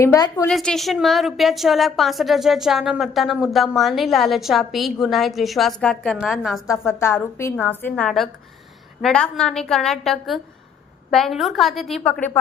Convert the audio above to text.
Limbayat police સ્ટેશનમાં રૂપિયા 6,65,004ના મત્તાના મુદ્દા માલની લાલચ આપી ગુનાહિત વિશ્વાસઘાત કરનાર નાસ્તા ફરતા આરોપી નાસિર નડાફનાને કર્ણાટક બેંગલુરુ ખાતેથી પકડી.